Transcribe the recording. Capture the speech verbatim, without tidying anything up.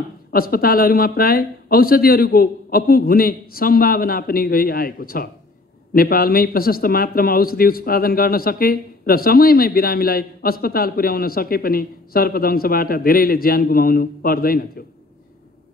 अस्पतालहरूमा प्राय औषधिहरूको अपुग हुने सम्भावना पनि रहिआएको छ। नेपालमै प्रशस्त मात्रामा औषधि उत्पादन गर्न सके र समयमै बिरामीलाई अस्पताल पुर्याउन सके पनि सर्पदंशबाट धेरैले ज्यान गुमाउनु पर्दैनथ्यो।